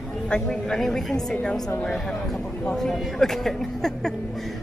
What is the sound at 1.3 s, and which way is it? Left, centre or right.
Speech, centre.